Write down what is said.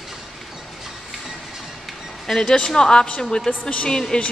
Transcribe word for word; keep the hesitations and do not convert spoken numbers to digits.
An additional option with this machine is